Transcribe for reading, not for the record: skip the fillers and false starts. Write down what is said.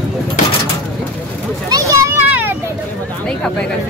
नहीं खा पाएगा।